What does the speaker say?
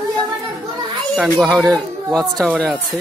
টাঙ্গুয়ার হাওরের ওয়াচ টাওয়ারে আছে।